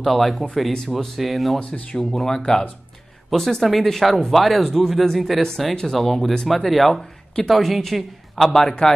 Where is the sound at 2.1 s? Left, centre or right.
Centre.